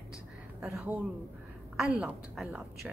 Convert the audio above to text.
That whole, I loved Jet.